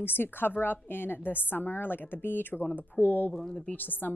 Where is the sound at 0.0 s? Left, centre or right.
Left.